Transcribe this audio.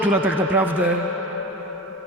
Która tak naprawdę.